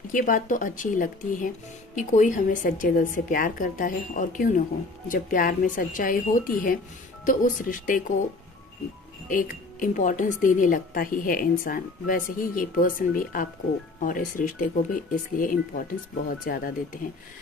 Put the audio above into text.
ये बात तो अच्छी लगती है कि कोई हमें सच्चे दिल से प्यार करता है, और क्यों न हो, जब प्यार में सच्चाई होती है तो उस रिश्ते को एक इम्पोर्टेंस देने लगता ही है इंसान। वैसे ही ये पर्सन भी आपको और इस रिश्ते को भी इसलिए इम्पोर्टेंस बहुत ज़्यादा देते हैं।